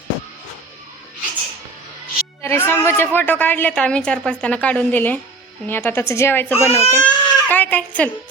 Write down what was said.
तर शंभूचे फोटो काढले तर आम्ही चार पाच त्यांना काढून दिले आणि आता त्याचं जेवायचं बनवते. काय काय चल.